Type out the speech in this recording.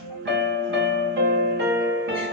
(no speech)